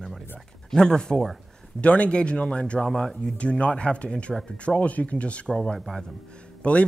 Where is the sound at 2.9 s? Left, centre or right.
Centre.